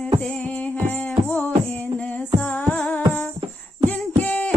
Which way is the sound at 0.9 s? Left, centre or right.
Left.